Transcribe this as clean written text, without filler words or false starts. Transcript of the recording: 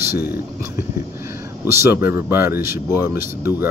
Shit. What's up, everybody? It's your boy, Mr. Dugas.